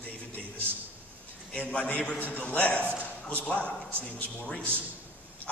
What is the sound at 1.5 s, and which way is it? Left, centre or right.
A man's voice, left.